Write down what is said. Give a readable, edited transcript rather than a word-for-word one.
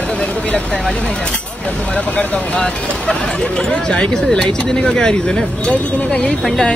तो मेरे को भी लगता है, मालूम है क्या, जब तुम्हारा पकड़ता हूँ हाथ। ये चाय के साथ इलायची देने का क्या रीज़न है? इलायची देने का यही फंडा है।